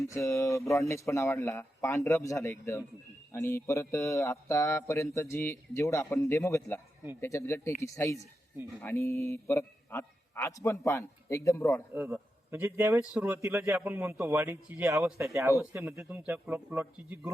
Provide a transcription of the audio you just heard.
Broadness पण वाढला, पान रब झालं एकदम. आणि परत आतापर्यंत जेवढा आपण डेमो घेतला त्याच्यात गठ्ठ्याची साईज आणि परत आज पण पान एकदम ब्रॉड. बरोबर. म्हणजे ज्यावेळेस सुरुवातीला जे आपण म्हणतो वाढीची जी अवस्था आहे, त्या अवस्थेमध्ये तुमच्या प्लॉटची जी ग्रोथ.